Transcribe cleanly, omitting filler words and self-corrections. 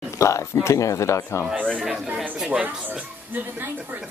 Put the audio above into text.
Live from KingArthur.com. Right here. This works.